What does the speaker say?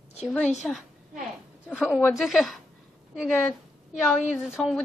请问一下，我这个那个药一直冲不。